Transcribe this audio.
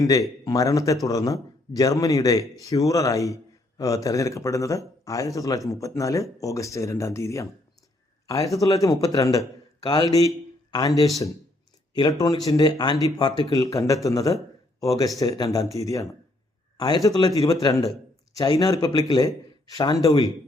മരണത്തെ തുടർന്ന് ജർമ്മനിയുടെ ഫ്യൂററായി തിരഞ്ഞെടുക്കപ്പെടുന്നത് 1934 ഓഗസ്റ്റ് 2-ാം തീയതിയാണ്. 1932 call D Anderson ഇലക്ട്രോണിക്സിന്റെ anti particle കണ്ടെത്തുന്നത് ഓഗസ്റ്റ് 2-ാം തീയതിയാണ്. 1922 ചൈന റിപ്പബ്ലിക്കിലെ ഷാൻഡോവിൽ.